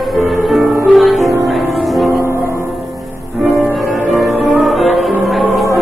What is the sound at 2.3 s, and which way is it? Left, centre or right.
Music, right.